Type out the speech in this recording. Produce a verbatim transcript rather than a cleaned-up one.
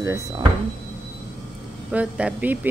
This on. But that beeping.